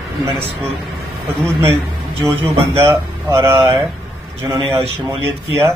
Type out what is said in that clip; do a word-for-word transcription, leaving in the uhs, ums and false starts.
Municipal हदूद में जो जो बंदा आ रहा है, जिन्होंने आज शमूलियत किया।